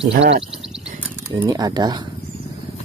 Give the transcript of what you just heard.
Lihat, ini ada.